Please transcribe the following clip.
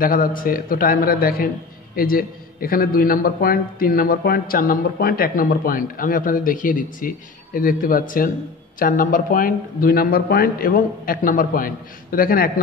দেখা যাচ্ছে। তো টাইমারে দেখেন, এই যে এখানে 2 নম্বর পয়েন্ট, 3 নম্বর পয়েন্ট, 4 নম্বর পয়েন্ট, 1 নম্বর পয়েন্ট আমি আপনাদের দেখিয়ে দিচ্ছি। এই দেখতে পাচ্ছেন 4 নম্বর পয়েন্ট, 2 নম্বর পয়েন্ট এবং 1 নম্বর পয়েন্ট। তো দেখেন 1।